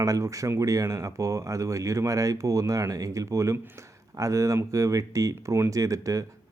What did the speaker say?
തണൽ വൃക്ഷം കൂടിയാണ്. അപ്പോൾ അത് വലിയൊരു മരമായി പോകുന്നതാണ്. എങ്കിൽ പോലും അത് നമുക്ക് വെട്ടി പ്രൂൺ ചെയ്തിട്ട്.